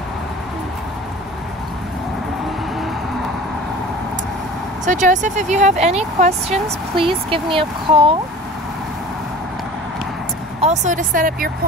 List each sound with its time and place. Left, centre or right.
4.8 s speech: right
10.6 s speech: right